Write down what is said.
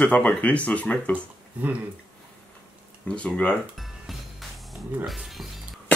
Der Tabak riecht, so schmeckt das. Nicht so geil. Ja.